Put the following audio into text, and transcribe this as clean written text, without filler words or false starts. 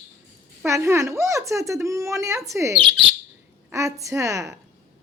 ফারহান। ও আচ্ছা আচ্ছা, তোমার মনে আছে? আচ্ছা।